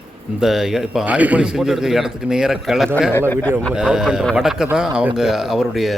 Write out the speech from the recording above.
இந்த இப்போ ஆய்வு பணி செஞ்சிருக்கிற இடத்துக்கு நேராக கிழக்க நல்ல வீடியோ உங்களை கவர் பண்ணுறேன். வடக்க தான் அவங்க அவருடைய.